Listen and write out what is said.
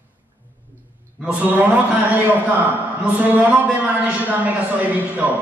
Мусулмонон тағйир ёфтанд, мусулмонон бемаънӣ шуданд, мега соҳиби китоб.